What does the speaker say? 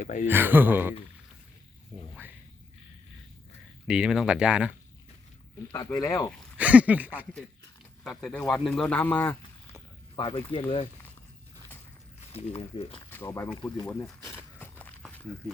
ไปเรื่อย โอ้ยดีที่ไม่ต้องตัดหญ้านะ ผมตัดไปแล้ว ตัดเสร็จได้วันหนึ่งแล้วน้ำมา สาดไปเกลี้ยงเลย นี่ไงพี่กอใบมังคุดอยู่บนเนี่ย นี่พี่